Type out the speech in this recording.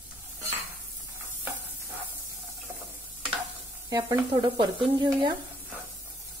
हे आपण थोडं परतून घेऊया.